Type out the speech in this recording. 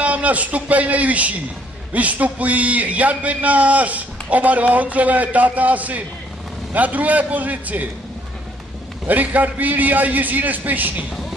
Na stupeň nejvyšší vystupují Jan Bednář, oba dva Honzové, táta a syn. Na druhé pozici Richard Bílý a Jiří Nespěšný.